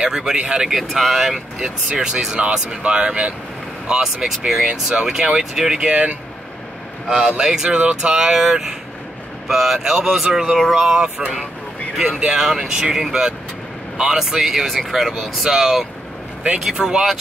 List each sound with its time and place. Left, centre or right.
0.0 s speech: centre
0.9 s speech: centre; by 3.3 s right
3.9 s speech: centre
7.1 s speech: centre